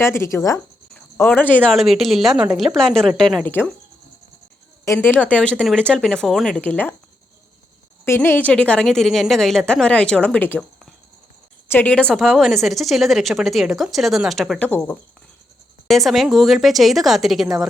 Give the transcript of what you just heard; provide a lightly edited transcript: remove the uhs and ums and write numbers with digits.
ിരിക്കുക. Order ചെയ്ത ആൾ വീട്ടിലില്ല എന്നുണ്ടെങ്കിൽ പ്ലാന്റ് റിട്ടേൺ അടിക്കും. എന്തേലും അത്യാവശ്യത്തിന് വിളിച്ചാൽ പിന്നെ ഫോൺ എടുക്കില്ല. പിന്നെ ഈ ചെടി കറങ്ങി തിരിഞ്ഞ് എന്റെ കയ്യിലെത്താൻ ഒരാഴ്ചയോളം പിടിക്കും. ചെടിയുടെ സ്വഭാവം അനുസരിച്ച് ചിലത് രക്ഷപ്പെടുത്തിയെടുക്കും, ചിലത് നഷ്ടപ്പെട്ടു പോകും. അതേസമയം ഗൂഗിൾ പേ ചെയ്ത് കാത്തിരിക്കുന്നവർ.